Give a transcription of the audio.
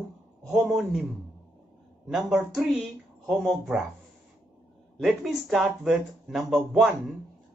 homonym. Number 3, homograph. Let me start with number 1,